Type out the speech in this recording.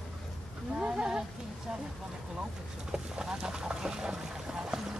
Ja, nou, ik vind het zelf ook wel, dat geloof ik zo. Maar dat oké, dan gaat ze.